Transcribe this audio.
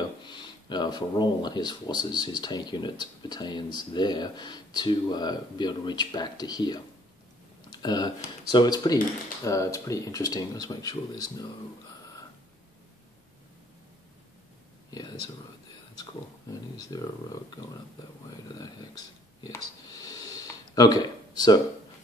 For Rommel and his forces, his tank units, battalions there, to be able to reach back to here. So it's pretty interesting. Let's make sure there's no. Yeah, there's a road there. That's cool. And is there a road going up that way to that hex? Yes. Okay, so.